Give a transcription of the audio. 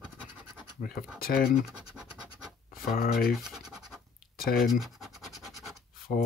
We have 10, 5, 10, 4.